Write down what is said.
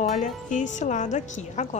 Olha esse lado aqui. Agora,